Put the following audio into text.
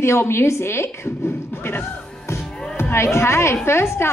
The old music. Okay, first up.